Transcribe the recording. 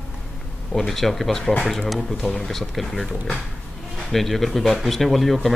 और नीचे आपके पास प्रॉफिट जो है वो 2000 के साथ कैलकुलेट हो गया। नहीं जी, अगर कोई बात पूछने वाली हो कमेंट।